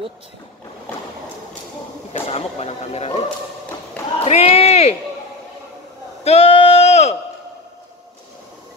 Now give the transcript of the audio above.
Kasamok ba ng camera? 3, 2.